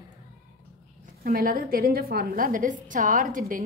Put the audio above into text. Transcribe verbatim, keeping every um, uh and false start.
நம்ம எல்லாத்துக்கும் தெரிஞ்ச formula, that is charge.